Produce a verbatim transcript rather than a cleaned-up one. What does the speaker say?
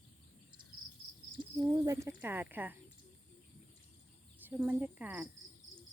อุ้ยบรรยากาศค่ะ ชมบรรยากาศ